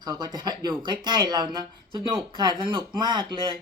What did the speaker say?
เขาก็จะอยู่ใกล้ๆเราเนาะสนุกค่ะสนุกมากเลย